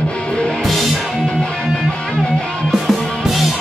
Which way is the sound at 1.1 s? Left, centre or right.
Centre.